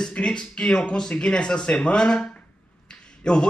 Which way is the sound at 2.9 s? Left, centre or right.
Left.